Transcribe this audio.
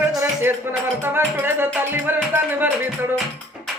చేసుకున్న భర్త మంటుడేదో తల్లి మరి తన్ని మరిపిస్తాడు.